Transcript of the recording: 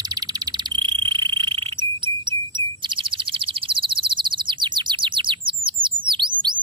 (no speech)